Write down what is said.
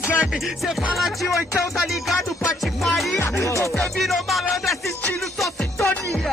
Verme. Cê fala de oitão, tá ligado, patifaria. Você virou malandro assistindo só sintonia.